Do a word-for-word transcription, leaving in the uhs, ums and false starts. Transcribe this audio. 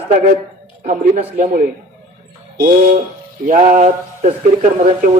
आजतागायत थांबली नसल्यामुळे व या तस्करी करणाऱ्यांच्या.